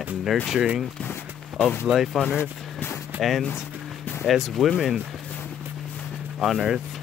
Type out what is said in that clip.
and nurturing of life on earth, and as women on earth.